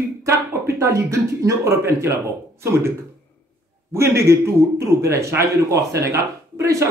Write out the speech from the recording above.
Quatre hôpital yi gën ci Union européenne ci la bokk, sama dëkk. Bu ngeen déggee turu Brescia, ñu di ko wax Sénégal, Brescia.